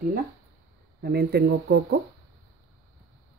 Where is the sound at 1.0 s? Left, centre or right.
Right.